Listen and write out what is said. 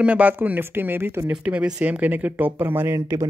मैं बात करूँ निफ्टी में भी, तो निफ्टी में भी सेम कहने के टॉप पर हमारी एंट्री बनी।